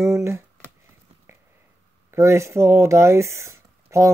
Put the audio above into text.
Graceful Dice, Paul.